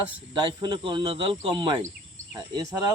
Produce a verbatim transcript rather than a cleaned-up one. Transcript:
Difenoconazole combine. হ্যাঁ, এছাড়াও।